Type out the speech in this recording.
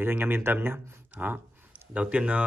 Thế cho anh em yên tâm nhé. Đó. Đầu tiên.